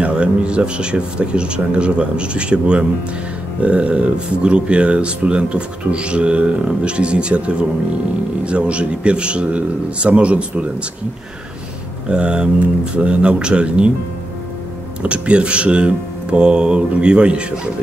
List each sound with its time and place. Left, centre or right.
0.0 s speech: centre
12.1 s speech: centre
15.0 s speech: centre